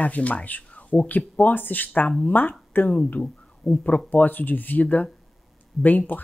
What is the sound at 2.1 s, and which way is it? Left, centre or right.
Speech, left.